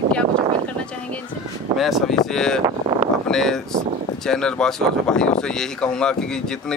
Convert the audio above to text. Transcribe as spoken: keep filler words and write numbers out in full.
क्या कुछ अपील करना चाहेंगे इनसे? मैं सभी से, अपने चैनल वासियों से, भाइयों से यही कहूँगा कि जितने।